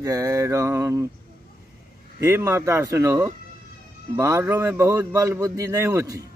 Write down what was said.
जय राम। हे माता सुनो, बानरों में बहुत बल बुद्धि नहीं होती।